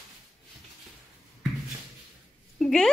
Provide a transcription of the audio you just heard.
Good.